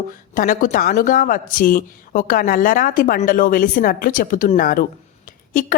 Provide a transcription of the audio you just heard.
తనకు తానుగా వచ్చి ఒక నల్లరాతి బండలో వెలిసినట్లు చెబుతున్నారు. ఇక్కడ.